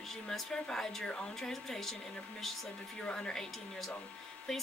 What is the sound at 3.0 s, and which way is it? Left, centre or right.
Speech, centre.